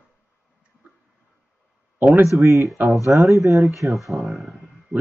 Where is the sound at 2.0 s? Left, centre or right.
Right.